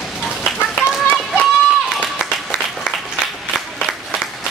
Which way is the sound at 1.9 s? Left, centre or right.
Centre.